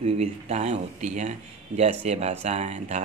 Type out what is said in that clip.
विविधताएँ होती हैं, जैसे भाषाएँ।